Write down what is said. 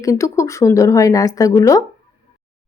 কিন্তু খুব সুন্দর হয় নাস্তাগুলো।